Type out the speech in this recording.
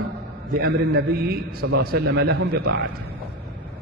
لأمر النبي صلى الله عليه وسلم لهم بطاعته.